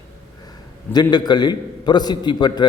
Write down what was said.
திண்டுக்கல்லில் பிரசித்தி பெற்ற